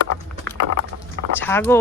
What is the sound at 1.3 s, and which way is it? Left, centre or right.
Speech, centre.